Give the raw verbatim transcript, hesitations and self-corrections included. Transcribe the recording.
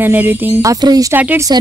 And everything. After he started.